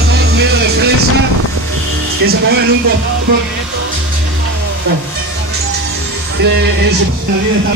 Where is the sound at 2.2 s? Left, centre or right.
Right.